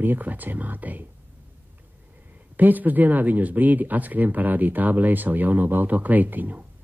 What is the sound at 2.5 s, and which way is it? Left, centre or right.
Speech, right.